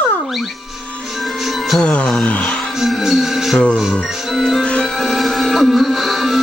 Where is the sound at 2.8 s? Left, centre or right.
Centre.